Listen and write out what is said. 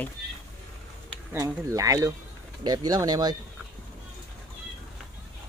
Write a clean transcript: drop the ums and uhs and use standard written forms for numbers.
Ăn cái lại luôn, đẹp dữ lắm anh em ơi.